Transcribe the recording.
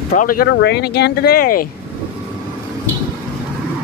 Probably gonna rain again today.